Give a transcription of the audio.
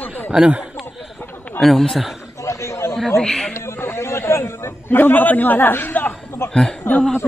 Ano? Ano, kumusta? Grabe. Hindi ako makapaniwala. Ha? Hindi ako makapaniwala.